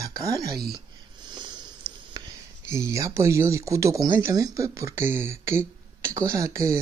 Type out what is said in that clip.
La cara y ya pues yo discuto con él también, pues, porque qué cosa que.